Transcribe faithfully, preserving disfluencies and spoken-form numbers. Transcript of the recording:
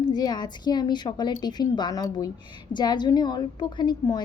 যে আজকে আমি সকালে টিফিন বানাবোই, যার জন্যে অল্প খানিক ময়দা।